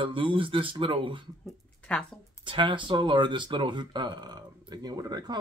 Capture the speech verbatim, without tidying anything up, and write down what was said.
Lose this little tassel. Tassel or this little, uh, again, what did I call